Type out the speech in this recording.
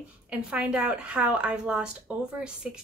And find out how I've lost over 60